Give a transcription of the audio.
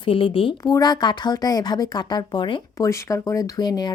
ফেলে দিই। পুরা কাঁঠালটা এভাবে কাটার পরে পরিষ্কার করে ধুয়ে নেওয়ার।